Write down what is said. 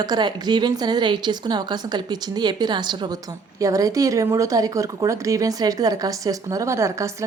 యొక్క గ్రీవెన్స్ అనేది రైట్ చేసుకునే అవకాశం కల్పించింది ఏపీ రాష్ట్ర ప్రభుత్వం. ఎవరైతే 23వ తారీఖు వరకు కూడా గ్రీవెన్స్ రైట్కి దరఖాస్తు చేసుకున్నారో వారి దరఖాస్తులు.